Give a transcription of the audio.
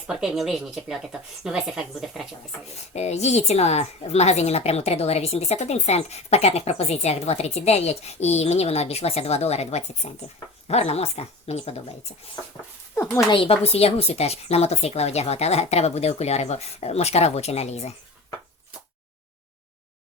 Спортивні лижні чіпляти, то, ну, весь ефект буде втрачатися. Її ціна в магазині напряму 3 долари 81 цент, в пакетних пропозиціях 2,39, і мені вона обійшлася 2 долари 20 центів. Гарна маска, мені подобається. Ну, можна і бабусю Ягусю теж на мотоцикла одягати, але треба буде окуляри, бо мошкара в очі налізе.